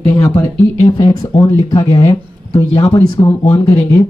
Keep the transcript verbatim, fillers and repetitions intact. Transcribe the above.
यहाँ पर E F x on लिखा गया है, तो यहाँ पर इसको हम ऑन करेंगे।